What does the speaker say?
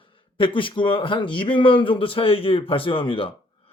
199만 한 200만 원 정도 차익이 발생합니다.